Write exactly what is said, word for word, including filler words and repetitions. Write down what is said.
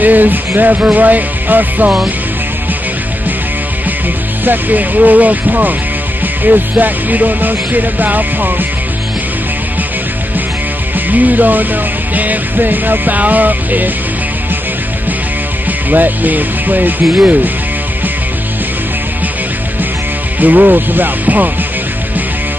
Is never write a song. The second rule of punk is that you don't know shit about punk. You don't know a damn thing about it. Let me explain to you the rules about punk.